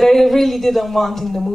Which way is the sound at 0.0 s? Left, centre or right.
Centre.